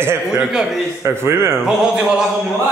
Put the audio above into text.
Única vez. É, foi mesmo. Vamos desenrolar, vamos desenrolar?